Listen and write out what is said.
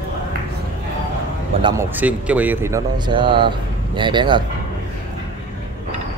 Mình đâm một xiên cái bia thì nó sẽ nhạy bén hơn.